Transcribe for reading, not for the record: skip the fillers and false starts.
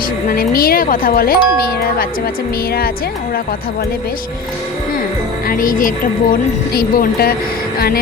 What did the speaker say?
মানে মেয়েরা কথা বলে, মেয়েরা বাচ্চা বাচ্চা মেয়েরা আছে, ওরা কথা বলে বেশ। হ্যাঁ, আর এই যে একটা বোন, এই বোনটা মানে।